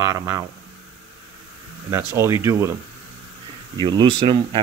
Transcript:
Bottom out. And that's all you do with them. You loosen them.